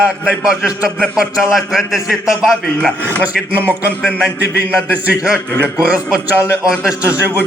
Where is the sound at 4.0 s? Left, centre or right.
Centre.